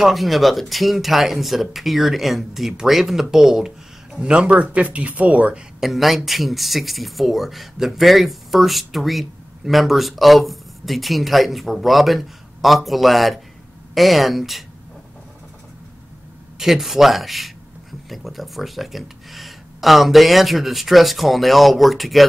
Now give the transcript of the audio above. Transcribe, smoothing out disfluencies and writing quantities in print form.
Talking about the Teen Titans that appeared in The Brave and the Bold, number 54 in 1964. The very first three members of the Teen Titans were Robin, Aqualad, and Kid Flash. I think about that for a second. They answered the distress call and they all worked together.